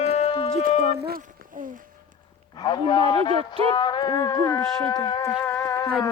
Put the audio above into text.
Git bana bunları götür, uygun bir şey getir. Hadi.